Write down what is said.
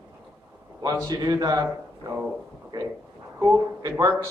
Once you do that, go, okay, cool, it works.